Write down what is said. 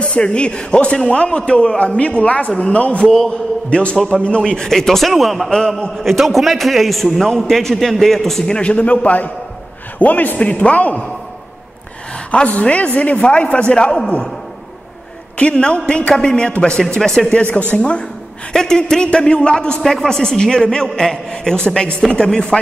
Discernir. Ou você não ama o teu amigo Lázaro? Não vou. Deus falou para mim não ir. Então você não ama? Amo. Então como é que é isso? Não tente entender, estou seguindo a agenda do meu pai. O homem espiritual, às vezes ele vai fazer algo que não tem cabimento, mas se ele tiver certeza que é o Senhor, ele tem 30 mil lá, Deus pega e fala assim: esse dinheiro é meu? É. Então você pega esses 30 mil e faz.